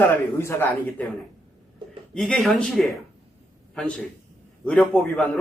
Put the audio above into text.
사람이 의사가 아니기 때문에. 이게 현실이에요. 현실. 의료법 위반으로.